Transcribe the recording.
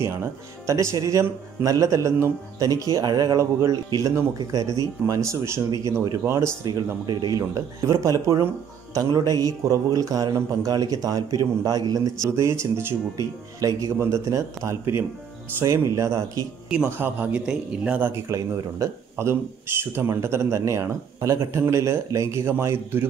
ആണ്. തൻ്റെ ശരീരം നല്ലതല്ലെന്നും തനിക്ക് അഴകളവുകൾ ഇല്ലെന്നുമൊക്കെ കരുതി മനസ്സ് വിഷമിപ്പിക്കുന്ന ഒരുപാട് സ്ത്രീകൾ നമ്മുടെ ഇടയിലുണ്ട്. ഇവർ പലപ്പോഴും തങ്ങളുടെ ഈ കുറവുകൾ കാരണം പങ്കാളിക്ക് താല്പര്യം ഉണ്ടാകില്ലെന്ന് ഹൃദയ ചിന്തിച്ചു കൂട്ടി ലൈംഗിക ബന്ധത്തിന് താല്പര്യം സ്വയം ഇല്ലാതാക്കി ഈ മഹാഭാഗ്യത്തെ ഇല്ലാതാക്കി കളയുന്നവരുണ്ട്. അതും ശുദ്ധ മണ്ടത്തരം തന്നെയാണ്. പല ഘട്ടങ്ങളിൽ ലൈംഗികമായി